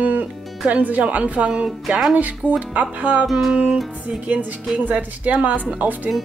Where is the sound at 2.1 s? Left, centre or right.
Right.